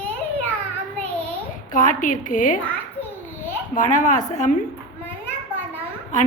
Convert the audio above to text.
காட்டிற்கு வனவாசம்.